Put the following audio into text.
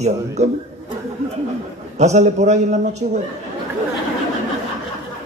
¿Cómo? Pásale por ahí en la noche, güey.